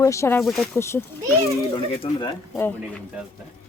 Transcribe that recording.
ಎಷ್ಟು ಚೆನ್ನಾಗಿ ಬಿಟ್ಟೈತೆ ಖುಷು. ಇದು ಇಲ್ಲಿ ಒಣಗೈತಂದ್ರ ಒಣಗಿದಂತ.